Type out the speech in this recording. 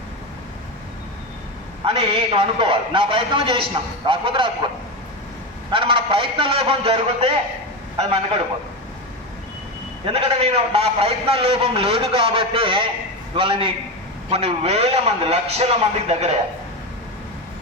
అని నువ్వు అనుకోవాలి. నా ప్రయత్నం చేసినా రాకపోతే రాకపోతే, కానీ మన ప్రయత్న లోపం జరిగితే అది మనకడిపోతుంది. ఎందుకంటే నేను నా ప్రయత్న లోపం లేదు కాబట్టి ఇవాళ నీ కొన్ని వేల మంది, లక్షల మందికి దగ్గర.